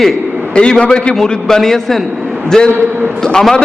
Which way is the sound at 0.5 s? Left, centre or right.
Centre.